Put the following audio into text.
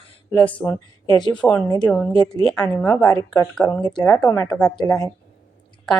लसूण याची फोडणी देऊन घेतली आणि मग बारीक कट करून घेतलेला टोमॅटो घातलेला आहे.